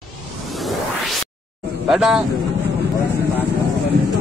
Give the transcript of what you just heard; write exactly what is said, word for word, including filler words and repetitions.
Dadah.